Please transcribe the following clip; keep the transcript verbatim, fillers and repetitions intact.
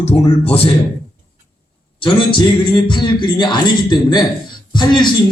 돈을 버세요. 저는 제 그림이 팔릴 그림이 아니기 때문에 팔릴 수 있는.